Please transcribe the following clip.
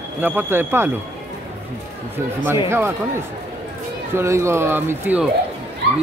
Una pata de palo. Se manejaba con eso. Yo le digo a mi tío,